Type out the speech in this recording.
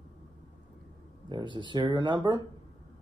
There's the serial number.